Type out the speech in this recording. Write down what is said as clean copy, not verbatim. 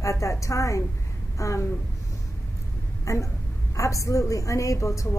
At that time, I'm absolutely unable to